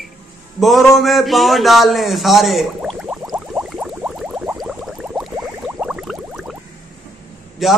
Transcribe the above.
बोरों में पाँव डालने सारे। जब।